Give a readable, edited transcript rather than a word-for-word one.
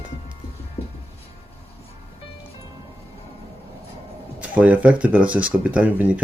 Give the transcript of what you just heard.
Twoje efekty w relacjach z kobietami wynikają